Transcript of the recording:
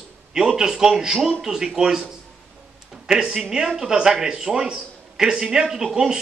e outros conjuntos de coisas. Crescimento das agressões, crescimento do consumo.